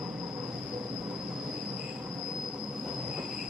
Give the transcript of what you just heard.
(no speech)